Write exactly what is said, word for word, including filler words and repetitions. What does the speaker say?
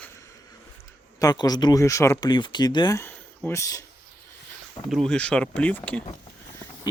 Також другий шар плівки йде. Ось другий шар плівки.